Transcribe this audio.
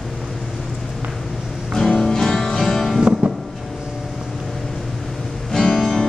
(no speech)